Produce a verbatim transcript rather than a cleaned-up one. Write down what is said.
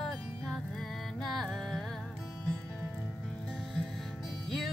Nothing else. You.